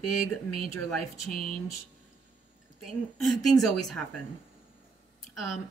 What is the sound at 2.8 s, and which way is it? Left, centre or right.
Speech, centre.